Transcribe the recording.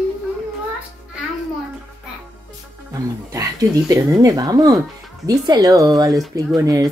Vamos a montar. A montar, Judy, ¿pero dónde vamos? Díselo a los Playgoners.